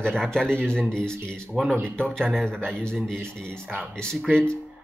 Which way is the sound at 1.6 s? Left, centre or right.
Centre.